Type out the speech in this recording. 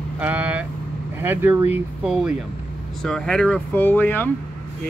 Hederifolium. So hederifolium